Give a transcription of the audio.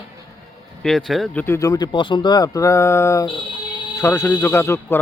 পেয়েছে। যদি জমিটি পছন্দ হয় আপনারা সরাসরি যোগাযোগ করা।